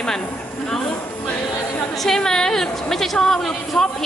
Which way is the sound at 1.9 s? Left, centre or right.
Centre.